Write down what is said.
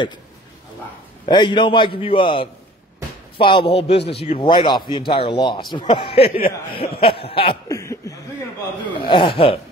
A lot. Hey, you know, Mike, if you file the whole business, you could write off the entire loss, right? Yeah, I know. I'm thinking about doing that.